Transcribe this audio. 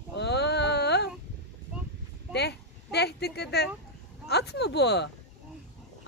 Oo. De, de tıkıdı. At mı bu?